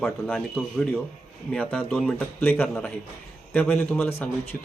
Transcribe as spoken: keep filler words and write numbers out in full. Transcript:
पाठवला आणि तो व्हिडिओ मी आता दोन मिनटात प्ले करणार आहे. त्या पहिले तुम्हाला सांगू इच्छितो.